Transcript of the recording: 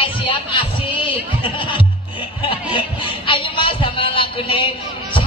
Siap asik. Ayo Mas, sama lagune.